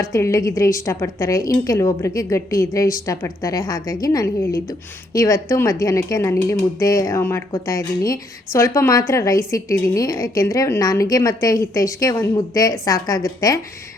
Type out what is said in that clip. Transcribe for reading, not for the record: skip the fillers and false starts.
ತೆಳ್ಳಗಿದ್ರೆ ಇಷ್ಟಪಡ್ತಾರೆ, ಇನ್ನು ಕೆಲವೊಬ್ಬರಿಗೆ ಗಟ್ಟಿ ಇದ್ದರೆ ಇಷ್ಟಪಡ್ತಾರೆ. ಹಾಗಾಗಿ ನಾನು ಹೇಳಿದ್ದು. ಇವತ್ತು ಮಧ್ಯಾಹ್ನಕ್ಕೆ ನಾನಿಲ್ಲಿ ಮುದ್ದೆ ಮಾಡ್ಕೋತಾ ಇದ್ದೀನಿ. ಸ್ವಲ್ಪ ಮಾತ್ರ ರೈಸ್ ಇಟ್ಟಿದ್ದೀನಿ, ಯಾಕೆಂದರೆ ನನಗೆ ಮತ್ತು ಹಿತೇಶ್ಗೆ ಒಂದು ಮುದ್ದೆ ಸಾಕಾಗುತ್ತೆ.